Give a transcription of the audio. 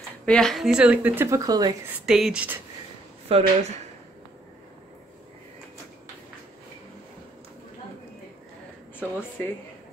But yeah, these are like the typical like staged photos. So we'll see.